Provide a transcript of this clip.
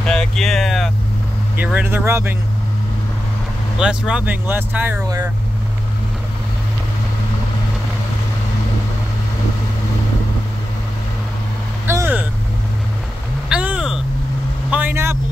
Heck yeah. Get rid of the rubbing. Less rubbing, less tire wear. Pineapple.